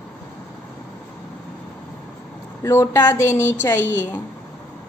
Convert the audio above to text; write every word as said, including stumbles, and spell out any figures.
लौटा देनी चाहिए।